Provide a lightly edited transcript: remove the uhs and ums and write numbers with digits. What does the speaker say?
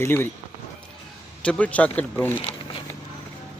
Delivery. Triple chocolate brownie.